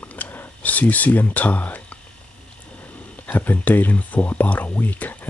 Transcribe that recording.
Cece and Ty have been dating for about a week.